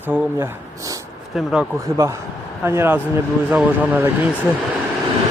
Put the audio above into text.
To u mnie w tym roku chyba ani razu nie były założone leginsy.